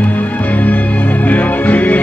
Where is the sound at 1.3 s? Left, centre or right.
Left.